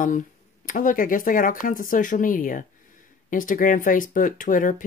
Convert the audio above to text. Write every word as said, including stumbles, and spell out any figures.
Um, oh, look, I guess they got all kinds of social media. Instagram, Facebook, Twitter,